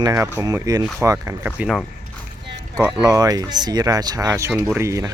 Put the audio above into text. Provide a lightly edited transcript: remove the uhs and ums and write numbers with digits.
นะครับ ผมมื้ออื่นพ้อกันกับพี่น้อง เกาะลอยศรีราชาชลบุรีนะ